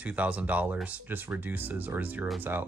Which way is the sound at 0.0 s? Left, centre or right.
Centre.